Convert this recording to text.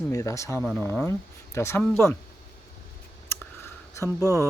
4만원. 자, 3번. 3번.